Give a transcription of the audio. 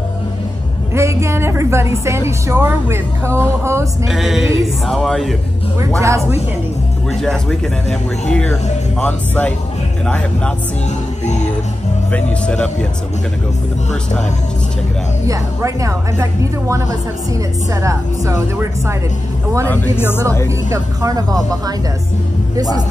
Hey again, everybody. Sandy Shore with co-host Nathan East. How are you? We're Jazz Weekending. We're Jazz Weekend, and we're here on site, and I have not seen the venue set up yet, so we're going to go for the first time and just check it out. Yeah, right now. In fact, neither one of us have seen it set up, so we're excited. I wanted to give you a little peek of Carnival behind us. This is